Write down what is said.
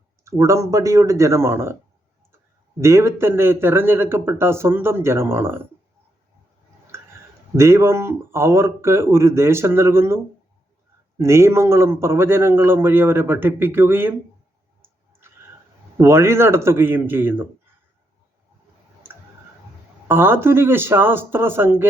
ഉടമ്പടിയുടെ ജനമാണ്. ദൈവത്തിന്റെ തിരഞ്ഞെടുക്കപ്പെട്ട സ്വന്തം ജനമാണ്. ദൈവം അവർക്ക് ഒരു ദേശം നൽകുന്നു. നിയമങ്ങളും പ്രവചനങ്ങളും വഴി അവരെ പഠിപ്പിക്കുകയും വഴി നടത്തുകയും ചെയ്യുന്നു. ആധുനിക ശാസ്ത്ര.